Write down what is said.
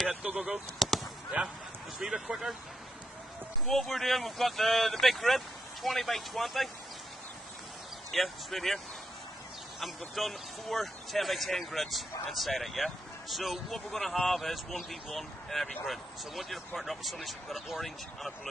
Go, go, go. Yeah, just a wee bit quicker. What we're doing, we've got the big grid, 20 by 20. Yeah, straight here. And we've done 4 10 by 10 grids inside it, yeah? So what we're going to have is 1v1 in every grid. So I want you to partner up with somebody, so we've got an orange and a blue.